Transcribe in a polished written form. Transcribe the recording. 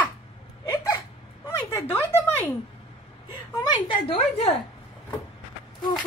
Eita! Mãe, tá doida, mãe? Ô, mãe, tá doida?